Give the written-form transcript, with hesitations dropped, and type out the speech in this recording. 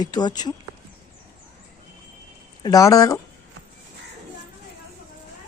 দেখতে পাচ্ছ, ডানাটা দেখো।